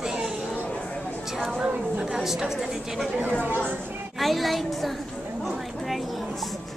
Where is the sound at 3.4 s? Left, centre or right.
Right.